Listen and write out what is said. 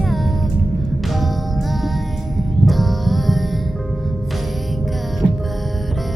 All night, don't think about it.